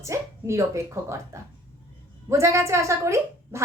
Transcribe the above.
নিরপেক্ষ কর্তা। বোঝা গেছে আশা করি।